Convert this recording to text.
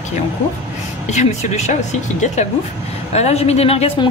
Qui est en cours. Il y a monsieur le chat aussi qui guette la bouffe. Là j'ai mis des merguez pour mon